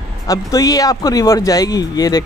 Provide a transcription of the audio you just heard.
अब तो ये आपको रिवर्स जाएगी, ये देखो।